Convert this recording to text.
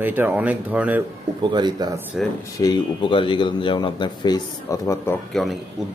এটার অনেক ধরনের উপকারিতা আছে। সেই উপকারিতাগুলো যেমন আপনার ফেস অথবা ত্বককে অনেক